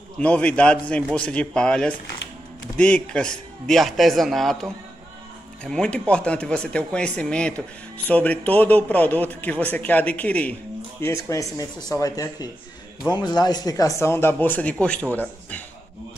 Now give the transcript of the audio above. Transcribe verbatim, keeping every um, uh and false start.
Novidades em bolsa de palhas, dicas de artesanato. É muito importante você ter o conhecimento sobre todo o produto que você quer adquirir. E esse conhecimento você só vai ter aqui. Vamos lá à explicação da bolsa de costura.